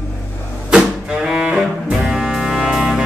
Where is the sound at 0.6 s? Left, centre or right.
Centre.